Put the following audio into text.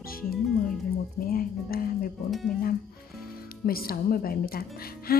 9, 10, 11, 12, 13, 14, 15, 16, 17, 18.